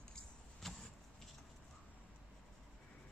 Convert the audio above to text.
(no speech)